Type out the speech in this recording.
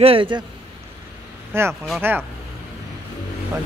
Ghê chứ. Thấy không? Bà con thấy không?